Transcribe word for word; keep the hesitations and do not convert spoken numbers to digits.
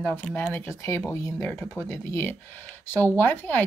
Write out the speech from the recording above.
Of manage the cable in there to put it in. So one thing I